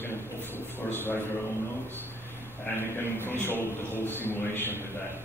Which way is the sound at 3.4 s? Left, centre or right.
Left.